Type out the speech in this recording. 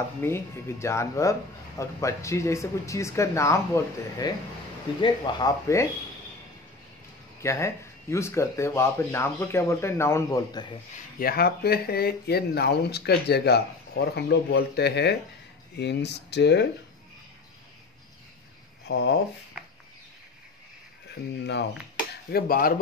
आदमी, एक जानवर और पक्षी जैसे कोई चीज़ का नाम बोलते हैं, ठीक है, वहाँ पे क्या है यूज़ करते हैं, वहाँ पे नाम को क्या बोलते हैं, नाउन बोलते हैं। यहाँ पे है ये नाउन्स का जगह और हम लोग बोलते हैं instead of noun. ठीक है, बार।